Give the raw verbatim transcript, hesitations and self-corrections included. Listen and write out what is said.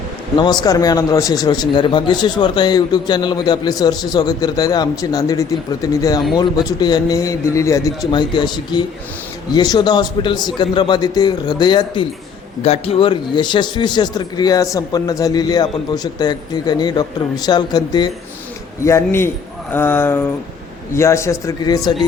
नमस्कार, मी आनंदराव शेषराव शिंगारे. भाग्यशेष वार्ता या यूट्यूब चॅनलमध्ये आपले सहर्ष स्वागत करत आहे. आमचे नांदेड येथील प्रतिनिधी अमोल बचुटे यांनी दिलेली अधिकची माहिती अशी की यशोदा हॉस्पिटल, सिकंदराबाद येथे हृदयातील गाठीवर यशस्वी शस्त्रक्रिया संपन्न झालेली आहे. आपण पाहू शकता, या ठिकाणी डॉक्टर विशाल खंते यांनी अ, या शस्त्रक्रियेसाठी.